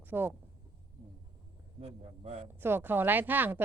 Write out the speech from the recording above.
โชค นั่นแบบว่า โชคเข้าหลายทาง